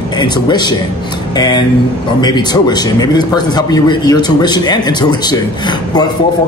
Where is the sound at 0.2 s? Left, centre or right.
Centre.